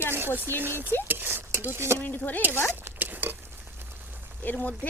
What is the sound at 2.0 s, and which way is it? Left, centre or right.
Speech, left.